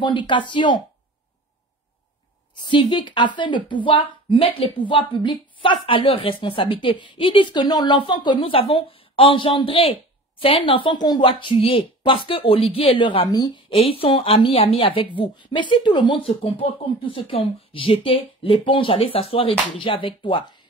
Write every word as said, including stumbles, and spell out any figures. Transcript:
Revendications civiques afin de pouvoir mettre les pouvoirs publics face à leurs responsabilités. Ils disent que non, l'enfant que nous avons engendré, c'est un enfant qu'on doit tuer parce que Oligui est leur ami et ils sont amis, amis avec vous. Mais si tout le monde se comporte comme tous ceux qui ont jeté l'éponge, aller s'asseoir et diriger avec toi,